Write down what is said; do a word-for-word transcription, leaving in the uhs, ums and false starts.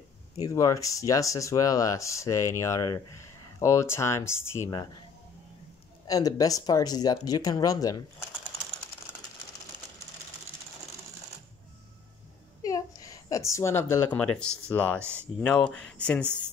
It works just as well as any other old-time steamer. And the best part is that you can run them. Yeah, that's one of the locomotive's flaws. You know, since